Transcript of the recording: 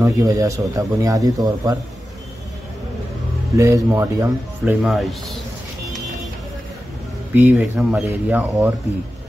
की वजह से होता है। बुनियादी तौर पर प्लाज्मोडियम फ्लेमाइस, P vaccine malaria और पी।